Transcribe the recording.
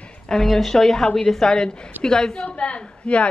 And I'm going to show you how we decided. You guys, So bent. Yeah,